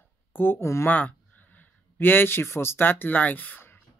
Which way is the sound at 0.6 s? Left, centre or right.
Left.